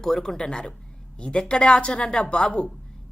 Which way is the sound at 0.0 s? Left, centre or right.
Centre.